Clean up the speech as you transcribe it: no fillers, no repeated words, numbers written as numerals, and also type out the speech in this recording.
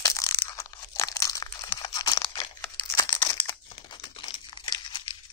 (no speech)